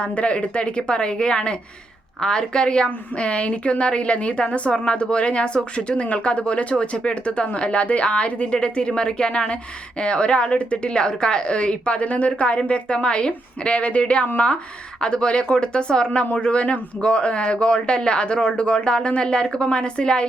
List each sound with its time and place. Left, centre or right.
0.0 s speech: left